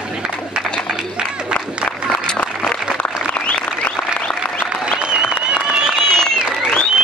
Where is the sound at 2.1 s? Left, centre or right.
Left.